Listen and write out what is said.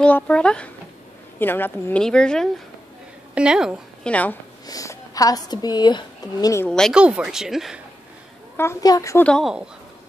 Operetta. You know, not the mini version. But no, you know, has to be the mini Lego version, not the actual doll.